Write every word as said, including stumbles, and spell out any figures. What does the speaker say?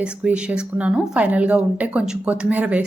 Squeeze చేసుకున్నాను. ఫైనల్గా ఉంటే కొంచెం కొత్తిమీర వేసి.